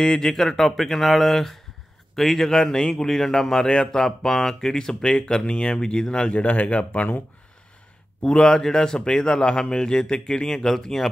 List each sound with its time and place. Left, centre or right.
0.0 s a man's voice: centre
6.3 s speech: left
8.2 s a man's voice: centre